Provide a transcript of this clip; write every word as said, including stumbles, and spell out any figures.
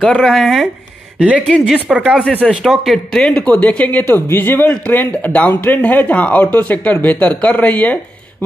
कर रहे हैं। लेकिन जिस प्रकार से इस स्टॉक के ट्रेंड को देखेंगे तो visible trend down trend है, जहां ऑटो सेक्टर बेहतर कर रही है।